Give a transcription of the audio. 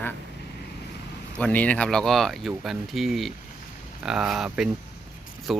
วันนี้นะครับเราก็อยู่กันที่ เป็น ศู